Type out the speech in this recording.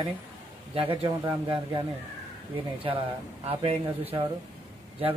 కానీ జగజ్జీవన్ రామ్ గారు కానీ వీరిని చాలా ఆప్యాయంగా చూసేవారు.